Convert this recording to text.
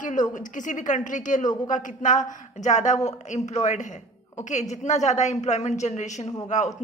के लोग, किसी भी कंट्री के लोगों का कितना ज़्यादा वो एम्प्लॉयड है। ओके, जितना ज़्यादा एम्प्लॉयमेंट जनरेशन होगा।